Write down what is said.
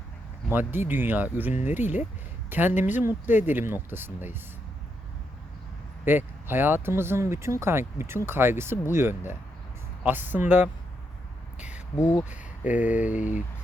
Maddi dünya ürünleriyle kendimizi mutlu edelim noktasındayız. Ve hayatımızın bütün kaygısı bu yönde. Aslında bu